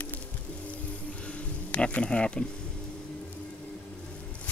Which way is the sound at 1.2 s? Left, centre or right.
Centre.